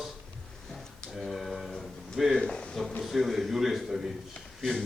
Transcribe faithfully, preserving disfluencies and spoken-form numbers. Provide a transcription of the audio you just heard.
Е, Ви запросили юриста від фірми.